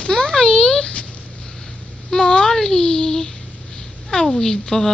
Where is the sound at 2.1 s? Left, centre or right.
Centre.